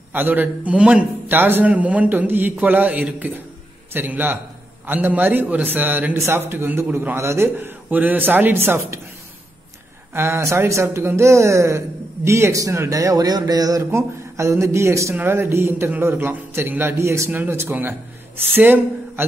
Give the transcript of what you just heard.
அதோட moment, torsional moment வந்து ஈக்குவலாக இருக்குது. சரிங்களா? அந்த மாதிரி ஒரு ரெண்டு சாஃப்ட்டுக்கு வந்து கொடுக்குறோம். அதாவது ஒரு சாலிட் சாஃப்ட்டுக்கு வந்து டி எக்ஸ்டர்னல் டயா, ஒரே ஒரு டயா தான் இருக்கும். அது வந்து டி எக்ஸ்டர்னலாக இல்லை டி இன்டர்னலாக இருக்கலாம். சரிங்களா? டி எக்ஸ்டர்னல்னு வச்சுக்கோங்க. சேம்.